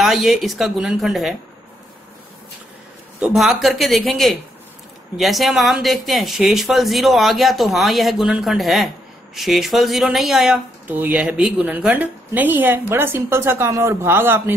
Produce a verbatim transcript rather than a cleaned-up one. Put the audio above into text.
ये इसका गुणनखंड है? तो भाग करके देखेंगे, जैसे हम आम देखते हैं, शेषफल जीरो आ गया तो हाँ यह गुणनखंड है, शेषफल जीरो नहीं आया तो यह भी गुणनखंड नहीं है। बड़ा सिंपल सा काम है और भाग आपने।